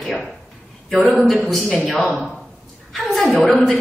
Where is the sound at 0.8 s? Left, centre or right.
Centre.